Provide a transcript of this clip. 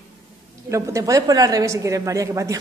Te puedes poner al revés si quieres, María, que para ti.